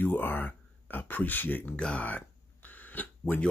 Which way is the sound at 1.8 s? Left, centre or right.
Centre.